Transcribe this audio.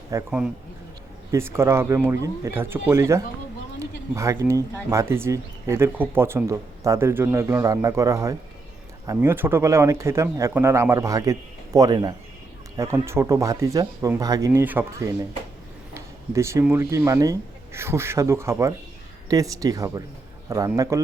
এখন পিস করা হবে মুরগি। এটা হচ্ছে কলিজা। ভাগ্নি ভাতিজি এদের খুব পছন্দ, তাদের জন্য এগুলো রান্না করা হয়। আমিও ছোটোবেলায় অনেক খেতাম, এখন আর আমার ভাগে পড়ে না। এখন ছোট ভাতিজা এবং ভাগিনী সব খেয়ে নেয়। দেশি মুরগি মানেই সুস্বাদু খাবার, টেস্টি খাবার। রান্না করলে।